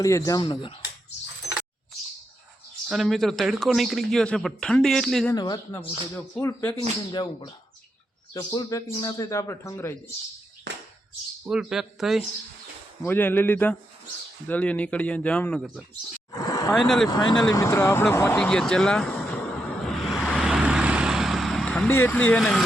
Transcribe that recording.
જામનગર. અને મિત્રો, તડકો નીકળી ગયો છે, પણ ઠંડી એટલી છે ને, વાત ના પૂછો. જો ફૂલ પેકિંગ થઈને જવું પડે. જો ફૂલ પેકિંગ ના થાય તો આપણે ઠંગરાઈ જાય. ફૂલ પેક થઈ, મોજા લઈ લીધા, ચાલીએ નીકળીએ જામનગર તરફ. ફાઇનલી ફાઇનલી મિત્રો, આપણે પહોંચી ગયા ચેલા. ઠંડી એટલી છે ને.